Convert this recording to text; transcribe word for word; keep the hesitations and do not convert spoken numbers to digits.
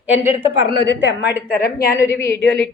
എന്റെ അടുത്ത് പറഞ്ഞൊരു തെമ്മാടിത്തരം ഞാനൊരു വീഡിയോയിൽ.